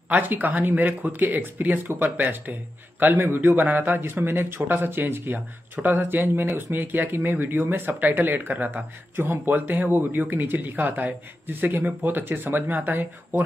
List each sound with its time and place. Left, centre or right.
0.1 s speech: right